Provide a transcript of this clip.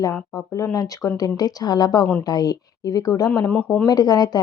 ఇలా పప్పులో నంచుకొని తింటే చాలా బాగుంటాయి. ఇవి కూడా మనము హోమ్ మేడ్గానే.